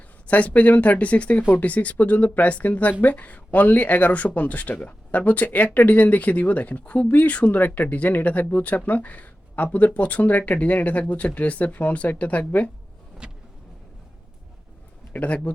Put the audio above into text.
Size পেয়ে যাবেন 36 থেকে 46 পর্যন্ত। প্রাইস কিন্তু থাকবে অনলি 1150 টাকা। তারপর হচ্ছে একটা ডিজাইন দেখিয়ে দিব, দেখেন খুবই সুন্দর একটা ডিজাইন। এটা থাকবে হচ্ছে আপনার আপুদের পছন্দের একটা ডিজাইন। এটা থাকবে হচ্ছে ড্রেসের ফ্রন্ট সাইডটা থাকবে, এটা থাকবে।